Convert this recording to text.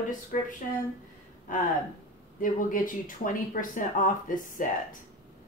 Description. It will get you 20% off this set.